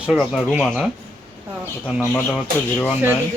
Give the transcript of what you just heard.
দর্শক, আপনার রুমা না? হ্যাঁ। তো তার নাম্বারটা হচ্ছে 019।